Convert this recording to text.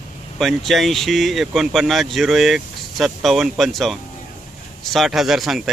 8549015755. 60,000 सांगताय.